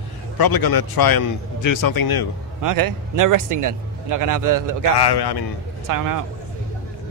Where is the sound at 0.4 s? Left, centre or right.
Left.